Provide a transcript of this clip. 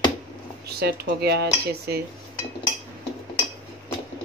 Set हो गया है अच्छे से।